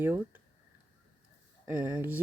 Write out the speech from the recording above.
Є.